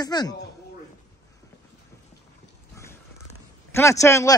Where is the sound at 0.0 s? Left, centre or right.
Centre.